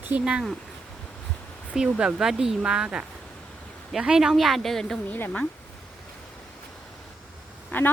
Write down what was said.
ที่นั่ง feel แบบว่าดีมากอะ่ะ เดี๋ยวให้น้องยาเดินตรงนี้แหละมั้ง